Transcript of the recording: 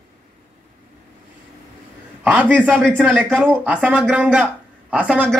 ఆఫీసర్లు ఇచ్చిన లెక్కలు అసమగ్రంగా.